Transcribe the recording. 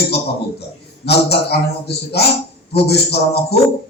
কথা বলতে হয়, নাহলে তার কানের মধ্যে সেটা প্রবেশ করানো খুব।